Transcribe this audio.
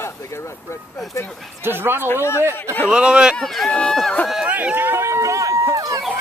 Just run a little bit. A little bit.